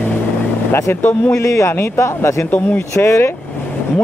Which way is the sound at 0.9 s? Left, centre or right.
Left.